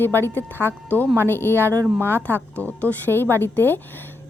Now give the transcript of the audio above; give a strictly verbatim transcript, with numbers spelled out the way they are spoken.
যে বাড়িতে থাকতো, মানে এ আর ওর মা থাকতো, তো সেই বাড়িতে।